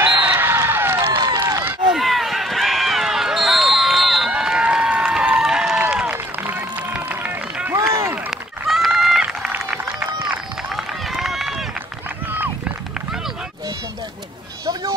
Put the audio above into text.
Come back with me.